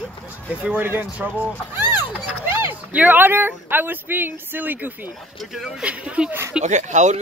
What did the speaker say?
If we were to get in trouble. Your Honor, I was being silly goofy. Okay, how would